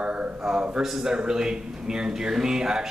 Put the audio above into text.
Verses that are really near and dear to me. I actually